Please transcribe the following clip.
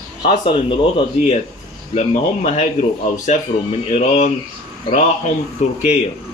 حصل ان القطط ديت لما هم هاجروا أو سافروا من إيران راحوا تركيا.